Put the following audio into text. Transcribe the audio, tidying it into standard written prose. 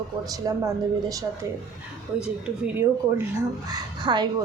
করছিলাম বান্ধবীদের সাথে, ওই যে একটু ভিডিও করলাম, হাই।